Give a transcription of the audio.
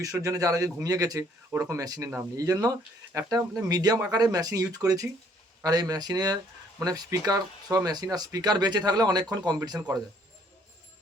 বিসর্জনে যার আগে ঘুমিয়ে গেছে, ওরকম মেশিনের নাম নেই। এই জন্য একটা মানে মিডিয়াম আকারে মেশিন ইউজ করেছি। আর এই মেশিনে মানে স্পিকার সব মেশিন, আর স্পিকার বেঁচে থাকলে অনেকক্ষণ কম্পিটিশান করা যায়।